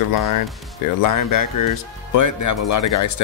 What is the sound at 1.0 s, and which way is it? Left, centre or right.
Speech, left.